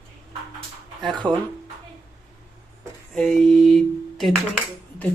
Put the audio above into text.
এখন এই তেঁতুল।